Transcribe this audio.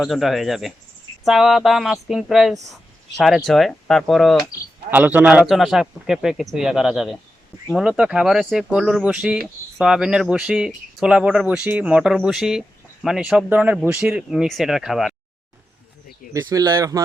ওজনটা হয়ে যাবে। চাওয়া দাম আস্কিং প্রাইস 6.5, তারপরও আলোচনা আলোচনা সাপেক্ষে কিছু ইয়া করা যাবে। মূলত খাবার হচ্ছে কলুর বসি, সয়াবিনের বসি, ছোলা বোটের বসি, মটর বসি, মানে সব ধরনের ভুসির মিক্স এটার খাবার। বিসমিল্লাহির রহমান।